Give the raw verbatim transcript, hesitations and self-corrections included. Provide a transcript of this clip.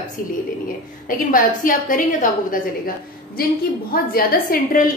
ले लेनी है, लेकिन बायोप्सी आप करेंगे तो आपको पता चलेगा। जिनकी बहुत ज्यादा सेंट्रल।